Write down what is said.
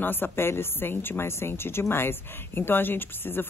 Nossa pele sente, mas sente demais. Então a gente precisa